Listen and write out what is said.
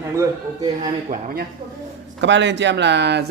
20, ok, 20 quả nhá. Các bác lên cho em là.